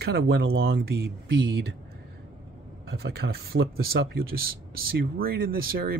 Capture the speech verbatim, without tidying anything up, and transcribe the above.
Kind of went along the bead. If I kind of flip this up, you'll just see right in this area.